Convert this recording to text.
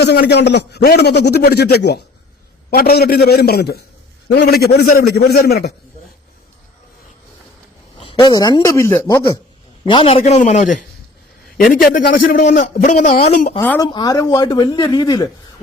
കാണിക്കാനുണ്ടല്ലോ. Road മൊത്തം കുത്തിപ്പൊടിച്ചിട്ടേക്കുവാ water അതോറിറ്റിന്റെ പേരും പറഞ്ഞിട്ട്. നിങ്ങൾ വിളിക്ക്, പോലീസുകാരെ വിളിക്ക്, പോലീസുകാരും വരട്ടെ. ഏത് 2 ബില്ല് നോക്ക്, ഞാൻ അടയ്ക്കണമെന്ന് മനോജെ. എനിക്ക് എന്റെ കണക്ഷൻ ഇവിടെ വന്ന ആളും ആരവുമായിട്ട് വലിയ രീതിയിൽ.